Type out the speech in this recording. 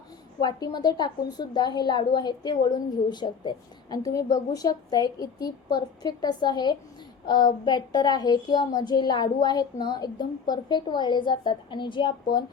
वाटीमध्ये टाकूनसुद्धा हे लाडू आहेत ते वळून घेऊ शकते. आणि तुम्ही बघू शकताय किती परफेक्ट असं हे बॅटर आहे किंवा म्हणजे लाडू आहेत ना एकदम परफेक्ट वळले जातात. आणि जे आपण